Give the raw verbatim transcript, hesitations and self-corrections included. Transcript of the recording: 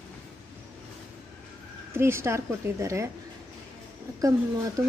Three star ಕೊಟ್ಟಿದ್ದಾರೆ. Come ತುಂಬ.